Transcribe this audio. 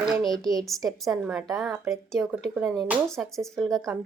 188 steps అనమాట. ప్రతి ఒక్కటి కూడా నేను సక్సెస్ఫుల్గా.